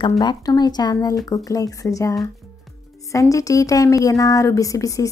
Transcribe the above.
Come back to my channel Cook Like Suja. ಸಂಜೆ tea ಟೈಮಿಗೆ ಏನಾದ್ರು ಬಿಸಿ ಬಿಸಿ.